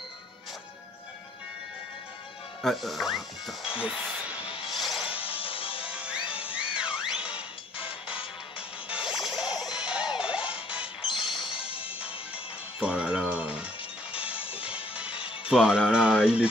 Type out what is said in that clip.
Ah, ah, putain, yes. Oh là là. Oh là là, il est